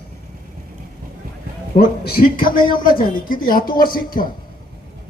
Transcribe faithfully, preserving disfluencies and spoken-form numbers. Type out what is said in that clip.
ও শিক্ষা নেই আমরা জানি, কিন্তু এত অশিক্ষা।